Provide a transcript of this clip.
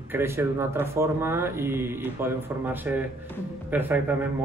Créixer d'una altra forma i poden formar-se perfectament.